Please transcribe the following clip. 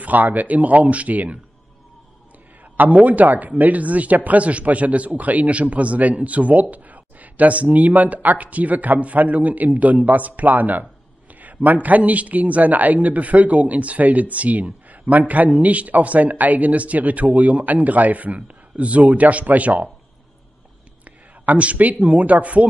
Frage im Raum stehen. Am Montag meldete sich der Pressesprecher des ukrainischen Präsidenten zu Wort, dass niemand aktive Kampfhandlungen im Donbass plane. Man kann nicht gegen seine eigene Bevölkerung ins Felde ziehen. Man kann nicht auf sein eigenes Territorium angreifen, so der Sprecher. Am späten Montagvormittag